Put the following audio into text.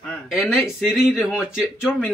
ᱮᱱᱮᱡ ᱥᱮᱨᱮᱧ ᱨᱮᱦᱚᱸ ᱪᱮᱫ ᱪᱚ ᱢᱮᱱᱟᱜ᱾